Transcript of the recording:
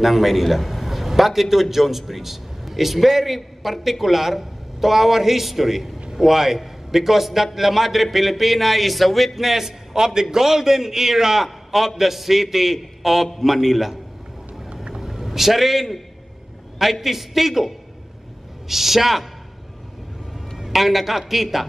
Ng Maynila. Bakit ito Jones Bridge? It's very particular to our history. Why? Because that La Madre Filipina is a witness of the golden era of the city of Manila. Siya rin ay testigo. Siya ang nakakita.